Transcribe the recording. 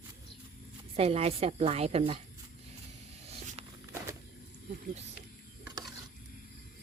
ใส่หลายแซ่บหลายเพิ่นว่า